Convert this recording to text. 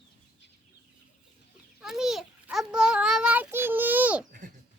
มามีเอาโบเอาไว้ที่นี่